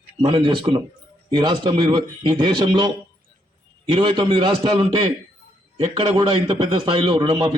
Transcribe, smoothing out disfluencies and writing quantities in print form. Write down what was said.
మనం చేసుకున్నాం. ఈ రాష్ట్రంలో, ఈ దేశంలో 29 రాష్ట్రాలుంటే ఎక్కడ కూడా ఇంత పెద్ద స్థాయిలో రుణమాఫీ.